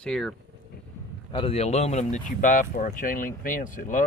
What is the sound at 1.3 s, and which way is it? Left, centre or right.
Speech, left.